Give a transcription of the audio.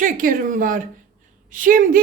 Şekerim var. Şimdi